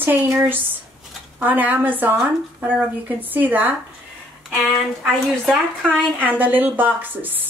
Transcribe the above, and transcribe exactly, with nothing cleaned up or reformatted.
Containers on Amazon. I don't know if you can see that. And I use that kind and the little boxes.